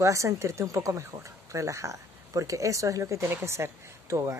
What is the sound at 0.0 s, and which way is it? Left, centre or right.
Speech, right.